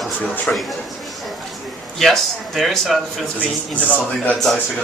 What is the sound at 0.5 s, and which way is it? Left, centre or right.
Speech, centre.